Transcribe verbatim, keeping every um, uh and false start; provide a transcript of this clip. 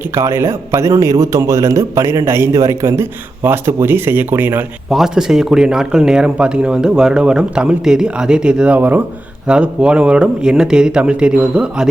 காலையில் பதினொன்று இருபத்தொம்போதுலேருந்து பன்னிரெண்டு ஐந்து வரைக்கும் வந்து வாஸ்து பூஜை செய்யக்கூடிய நாள். வாஸ்து செய்யக்கூடிய நாட்கள் நேரம் பார்த்திங்கன்னா வந்து வருட வருடம் தமிழ் தேதி அதே தேதி தான் வரும். அதாவது போன வருடம் என்ன தேதி தமிழ் தேதி வருதோ அதே.